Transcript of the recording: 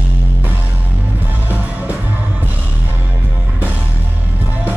(no speech)